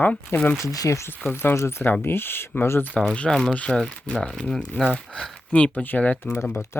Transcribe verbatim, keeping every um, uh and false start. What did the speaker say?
Nie wiem, czy dzisiaj wszystko zdążę zrobić. Może zdążę, a może na, na, na dni podzielę tę robotę.